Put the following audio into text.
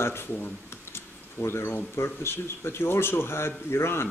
Platform for their own purposes. But you also had Iran.